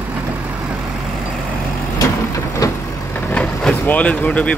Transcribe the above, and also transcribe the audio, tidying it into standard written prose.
This wall is going to be